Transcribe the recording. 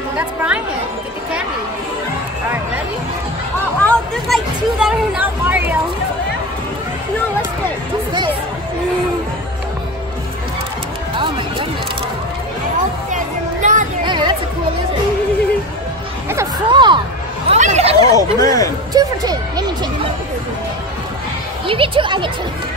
That's Brian. Get the candy. All right, ready? Oh, there's like two that are not Mario. No, let's split. What's this? Oh my goodness. I hope there's another. Hey, that's a cool lizard. That's a frog. Oh man. 2 for 2. Give me 2. You get 2, I get 2.